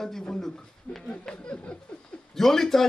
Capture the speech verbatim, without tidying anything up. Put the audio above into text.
Don't even look. The only time.